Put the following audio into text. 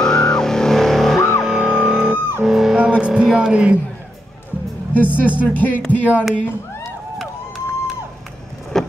Alex Piatti, his sister Kate Piatti.